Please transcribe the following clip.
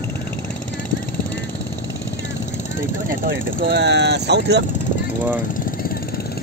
Từ chỗ nhà tôi được có 6 thước. Vâng.